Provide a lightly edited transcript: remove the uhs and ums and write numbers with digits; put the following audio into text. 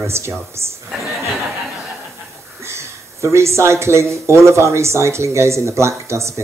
Jobs. For recycling, all of our recycling goes in the black dustbin.